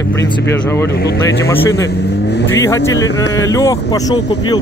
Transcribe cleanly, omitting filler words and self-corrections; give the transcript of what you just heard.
В принципе, я же говорю, тут на эти машины двигатель лег, пошел, купил.